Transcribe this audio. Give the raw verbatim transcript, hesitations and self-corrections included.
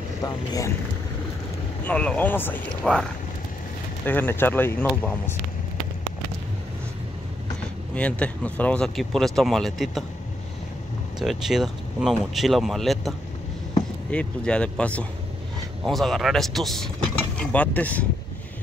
También nos la vamos a llevar. Dejen echarla y nos vamos. Mi gente, nos paramos aquí por esta maletita. Se ve chida, una mochila maleta. Y pues ya de paso vamos a agarrar estos bates.